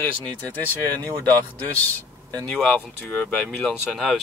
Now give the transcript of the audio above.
Is niet, het is weer een nieuwe dag, dus een nieuw avontuur bij Milan zijn huis.